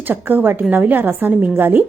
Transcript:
చక్కగా వాటిని నమిలి ఆ రసాన్ని మింగాలి.